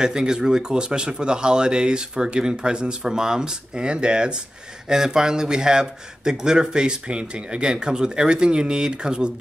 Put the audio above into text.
I think is really cool, especially for the holidays, for giving presents for moms and dads. And then finally we have the glitter face painting. Again, comes with everything you need, comes with